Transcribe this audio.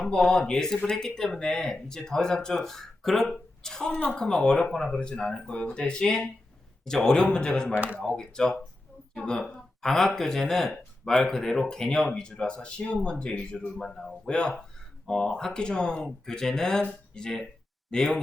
한번 예습을 했기 때문에 이제 더 이상 좀 그런 처음만큼 막 어렵거나 그러진 않을 거예요. 그 대신 이제 어려운 문제가 좀 많이 나오겠죠. 지금 방학 교재는 말 그대로 개념 위주라서 쉬운 문제 위주로만 나오고요. 학기 중 교재는 이제 내용이